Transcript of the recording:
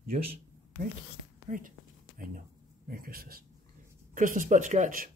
Yes? Right? Right. I know. Merry Christmas. Christmas butt scratch.